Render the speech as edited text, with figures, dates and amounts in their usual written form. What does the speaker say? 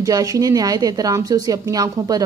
Najashi ने निहायत एहतराम से उसे अपनी आंखों पर।